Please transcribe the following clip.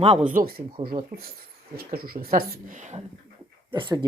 Мало зовсім хожу, а тут я ж кажу, що я сьогодні.